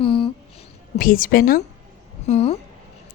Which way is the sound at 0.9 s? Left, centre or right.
Left.